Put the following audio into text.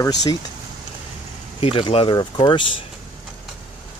Seat. Heated leather, of course.